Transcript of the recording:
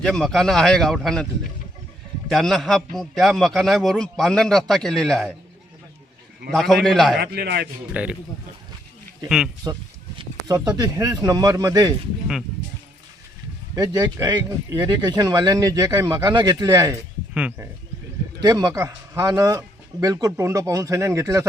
जे मकानं आहे गावठाणातले, त्यांना हा त्या मकानावरून पांदन रस्ता केलेला आहे, दाखवलेला आहे. डायरेक्ट. 37 नंबरमध्ये हे जे काही इरिगेशनवाल्यांनी जे काही मकानं घेतले आहे, ते मकानं बिलकुल तोंड पाहून सैन्याने घेतल्या.